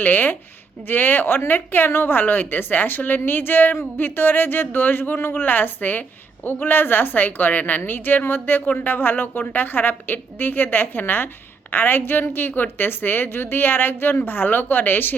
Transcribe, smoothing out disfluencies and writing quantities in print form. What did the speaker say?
যে অন্যের কেন ভালো হইতেছে, আসলে নিজের ভিতরে যে দোষগুণগুলো আছে ওগুলা যাচাই করে না, নিজের মধ্যে কোনটা ভালো কোনটা খারাপ এর দিকে দেখে না। আরেকজন কি করতেছে, যদি আরেকজন ভালো করে।